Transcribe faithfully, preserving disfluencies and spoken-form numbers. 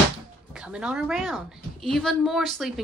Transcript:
Coming on around, even more sleeping.